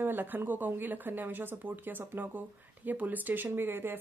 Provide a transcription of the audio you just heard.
मैं लखन को कहूँगी, लखन ने हमेशा सपोर्ट किया सपना को, ठीक है। पुलिस स्टेशन भी गए थे।